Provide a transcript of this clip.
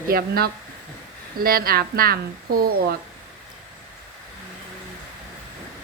เกียบน็อก แล่นอาบน้ำโผล่ออก